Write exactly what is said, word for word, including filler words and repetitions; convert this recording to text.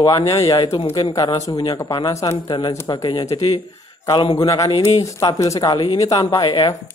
Bawaannya ya itu mungkin karena suhunya kepanasan dan lain sebagainya. Jadi kalau menggunakan ini stabil sekali. Ini tanpa E F.